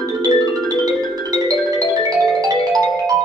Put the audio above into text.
(no speech)